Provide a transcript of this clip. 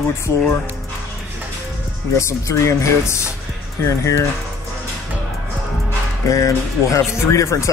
Wood floor. We got some 3M hits here and here. And we'll have three different